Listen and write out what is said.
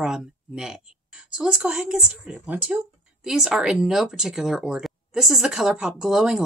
From May. So let's go ahead and get started. 1, 2. These are in no particular order. This is the ColourPop Glowing.